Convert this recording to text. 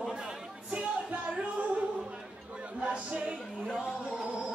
Tí ó dàrú la ṣe yìn ọ́ o.